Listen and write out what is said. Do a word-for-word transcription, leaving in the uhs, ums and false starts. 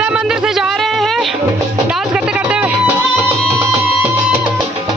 मंदिर से जा रहे हैं डांस करते करते।